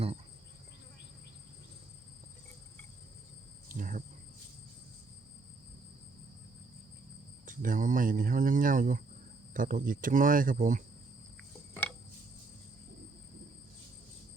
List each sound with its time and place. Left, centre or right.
3.7 s cricket: right
7.4 s cricket: right
9.5 s speech: right